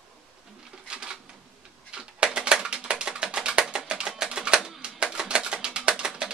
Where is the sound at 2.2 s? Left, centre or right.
Right.